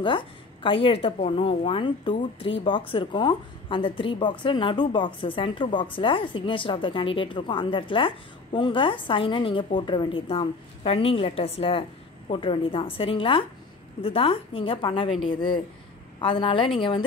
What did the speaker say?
உங்கள் கையெழுத்தை போடணும். 1 2 3 பாக்ஸ் இருக்கும். அந்த 3 பாக்ஸில் நடு பாக்ஸு, சென்ட்ரு பாக்ஸில் signature of the candidate இருக்கும். அந்த இடத்துல உங்கள் சைனை நீங்கள் போட்டுற வேண்டியது தான். ரன்னிங் லெட்டர்ஸில் போட்டுற வேண்டியது தான். சரிங்களா? இதுதான் நீங்கள் பண்ண வேண்டியது. அதனால் நீங்கள் வந்து